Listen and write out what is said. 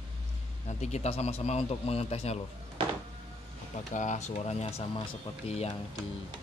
Nanti kita sama-sama untuk mengetesnya lur. Apakah suaranya sama seperti yang di